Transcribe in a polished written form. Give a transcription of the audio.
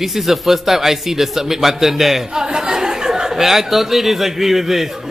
This is the first time I see the submit button there. And I totally disagree with this.